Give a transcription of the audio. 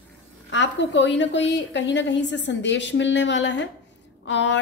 आपको कोई ना कोई कहीं ना कहीं से संदेश मिलने वाला है। और।